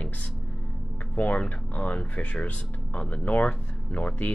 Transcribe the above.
Formed on fissures on the north, northeast,